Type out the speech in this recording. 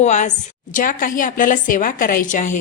उपवास, ज्या काही आपल्याला सेवा करायच्या आहे.